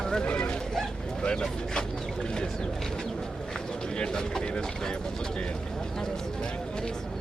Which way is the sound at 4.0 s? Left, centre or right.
Centre.